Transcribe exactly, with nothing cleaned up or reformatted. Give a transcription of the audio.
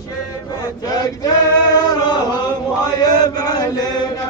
تقديرهم وايب علينا.